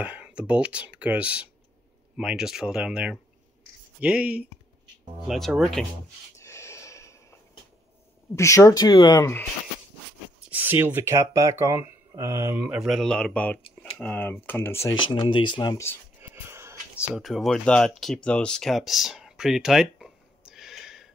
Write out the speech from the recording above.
bolt because mine just fell down there. Yay! Lights are working. Be sure to seal the cap back on. I've read a lot about condensation in these lamps. So to avoid that, keep those caps pretty tight.